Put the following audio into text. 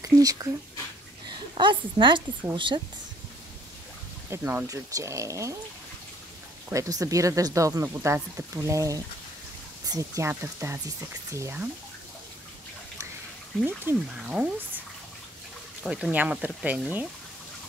Книжка. А с нас ще слушат едно джудже, което събира дъждовна вода, за да полее цветята в тази саксия. Мики Маус, който няма търпение.